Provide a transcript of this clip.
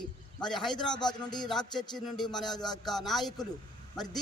మరి హైదరాబాద్ నుండి rock church నుండి మన యొక్క నాయకులు మరి.